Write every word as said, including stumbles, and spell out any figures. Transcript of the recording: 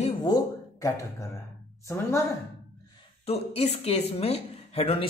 वो कैटर कर रहा है। समझ में आ रहा है? तो इस केस में हेडोनिस्टिक।